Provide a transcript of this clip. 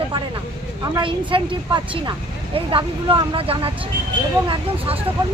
পারে না, আমরা ইনসেন্টিভ পাচ্ছি না, এই দাবিগুলো আমরা জানাচ্ছি। এবং একজন স্বাস্থ্যকর্মী।